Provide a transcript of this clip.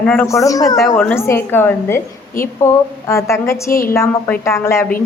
தன்னோட குடும்பத்தை ஒன்று சேர்க்க வந்து இப்போது தங்கச்சியே இல்லாமல் போயிட்டாங்களே அப்படின்னு.